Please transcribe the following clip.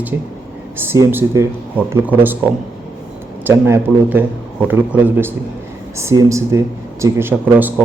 সিএমসিতে hotel খরচ কম, Chennai অ্যাপোলোতে hotel খরচ বেশি, সিএমসিতে চিকিৎসা খরচ কম।